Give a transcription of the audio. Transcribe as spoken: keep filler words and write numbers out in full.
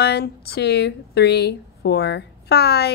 One, two, three, four, five.